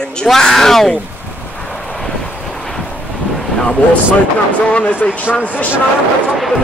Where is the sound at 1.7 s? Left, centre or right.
Centre.